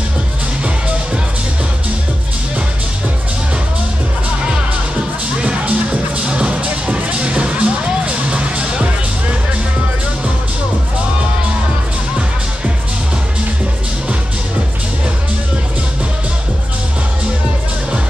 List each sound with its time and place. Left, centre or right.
5.4 s music: right
6.6 s music: right